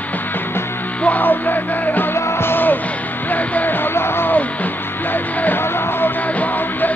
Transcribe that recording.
Won't leave me alone! Leave me alone! Leave me alone! They won't leave.